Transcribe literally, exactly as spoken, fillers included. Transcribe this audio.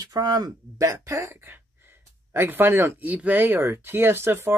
Prime backpack. I can find it on eBay or T S F R.